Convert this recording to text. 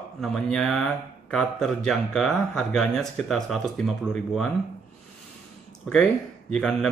Namanya Cutter Jangka, harganya sekitar 150 ribuan. Oke, jika Anda